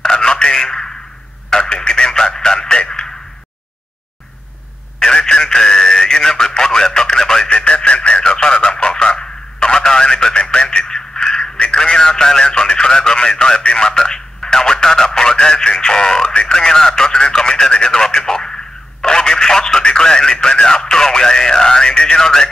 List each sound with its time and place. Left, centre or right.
0.0 s telephone: left
1.5 s speech: left
5.0 s speech: left
7.4 s speech: left